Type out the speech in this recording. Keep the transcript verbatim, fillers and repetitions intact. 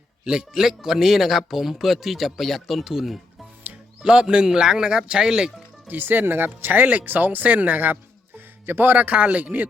เหล็กเล็กกว่านี้นะครับ ผมเพื่อที่จะประหยัดต้นทุน รอบหนึ่งหลังนะครับ ใช้เหล็กกี่เส้นนะครับ ใช้เหล็กสองเส้นนะครับ เฉพาะราคาเหล็กนี่